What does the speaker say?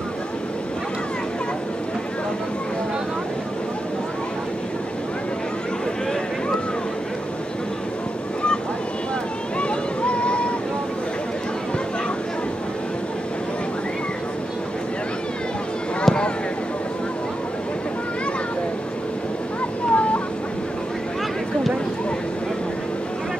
It's going right.